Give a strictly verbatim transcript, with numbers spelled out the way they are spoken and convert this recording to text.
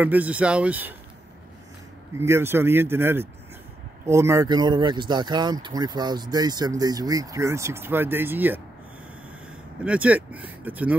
In business hours, you can get us on the internet at all American Auto Wreckers dot com, twenty-four hours a day, seven days a week, three hundred sixty-five days a year. And that's it. That's another.